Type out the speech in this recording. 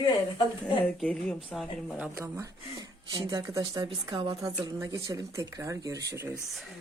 Herhalde. Geliyor, misafirim var, ablam var. Şimdi arkadaşlar biz kahvaltı hazırlığına geçelim. Tekrar görüşürüz.